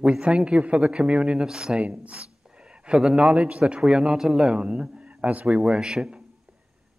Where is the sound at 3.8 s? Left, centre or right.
Centre.